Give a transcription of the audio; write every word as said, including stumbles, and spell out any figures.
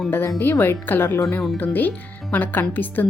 ఉండదండి, వైట్ కలర్లోనే ఉంటుంది, మనకు కనిపిస్తుంది.